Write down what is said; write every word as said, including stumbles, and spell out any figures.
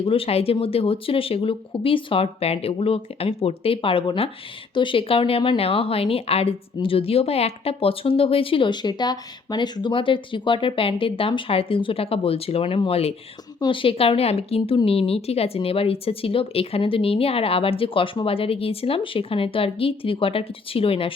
যেগুলো সাইজের মধ্যে হচ্ছিলো সেগুলো খুবই শর্ট প্যান্ট, ওগুলো আমি পরতেই পারবো না, তো সে কারণে আমার নেওয়া হয়নি। আর যদিও বা একটা পছন্দ হয়েছিল, সেটা মানে শুধুমাত্র থ্রি কোয়ার্টার প্যান্টের দাম সাড়ে তিনশো টাকা বলছিলো মানে মলে, সে কারণে আমি কিন্তু নিইনি, ঠিক আছে। নেবার ইচ্ছা ছিল, এখানে তো নিইনি। আর আবার যে কসমো বাজারে গিয়েছিলাম সেখানে তো আর কি থ্রি কোয়ার্টার কিছু ছিলোই না।